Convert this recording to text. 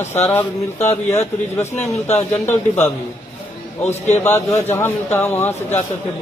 सारा मिलता भी है तो रिजर्वेशन मिलता है, जनरल डिब्बा भी, और उसके बाद जो है जहाँ मिलता है वहाँ से जाकर के।